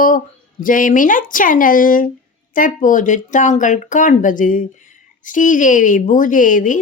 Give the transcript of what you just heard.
ஜெயமீனா channel. தற்போது தாங்கள் காண்பது ஸ்ரீதேவி பூதேவி.